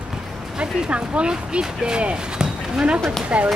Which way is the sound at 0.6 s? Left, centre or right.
Right.